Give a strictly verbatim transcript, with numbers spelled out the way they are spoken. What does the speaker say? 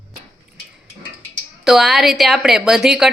તો આ રીતે આપણે બધી.